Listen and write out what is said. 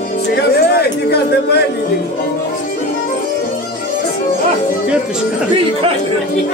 Σιγά μη πάει και κάθε πάλι.